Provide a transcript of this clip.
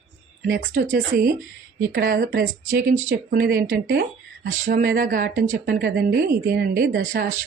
Next వచ్చేసి ఇక్కడ ప్రత్యేకించి చెప్పుకునేది ఏంటంటే అశ్వమేధ ఘాట్ అని చెప్పాను కదండి, ఇదేనండి దశ.